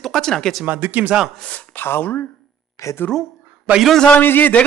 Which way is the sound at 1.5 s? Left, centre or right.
Left.